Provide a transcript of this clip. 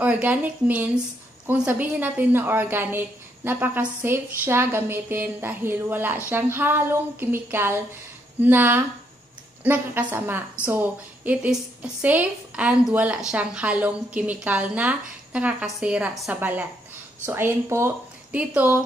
Organic means, kung sabihin natin na organic, napaka-safe siya gamitin dahil wala siyang halong chemical na nakakasama. So, it is safe and wala siyang halong chemical na nakakasira sa balat. So, ayan po. Dito,